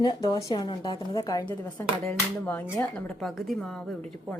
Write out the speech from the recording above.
ദോശയാണ് ഉണ്ടാക്കുന്നത്. കഴിഞ്ഞ ദിവസം കടയിൽ നിന്നും വാങ്ങിയ നമ്മുടെ പകുതി മാവ് ഇവിടെ ഇരിപ്പുണ്ട്.